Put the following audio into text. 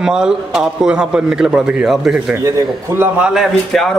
माल आपको यहाँ पर निकले पड़ा, देखिए आप देख सकते हैं। ये देखो खुला माल है, अभी तैयार।